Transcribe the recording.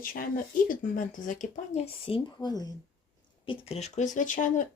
Звичайно, і від моменту закипання 7 хвилин. Під кришкою, звичайно.